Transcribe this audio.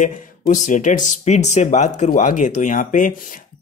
उस rated speed से बात करूँ आगे तो यहाँ पे।